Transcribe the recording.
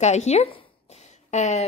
Guy here.